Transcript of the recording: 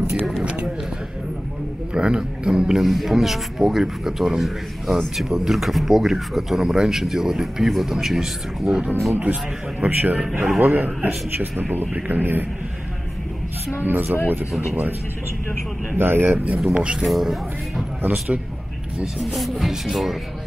Какие плюшки. Правильно? Там, блин, помнишь в погреб, в котором, типа, дырка в погреб, в котором раньше делали пиво, там, через стекло, там, ну, то есть, вообще, во Львове, если честно, было прикольнее на заводе побывать. Здесь очень дешево для Да, я думал, что оно стоит 10 долларов.